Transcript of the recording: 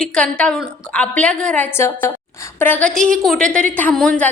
कंटाळून आपल्या घराचं प्रगती ही कुठेतरी थांबून जाते.